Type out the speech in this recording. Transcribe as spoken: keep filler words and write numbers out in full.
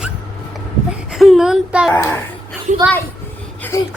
নুনতা ভাই।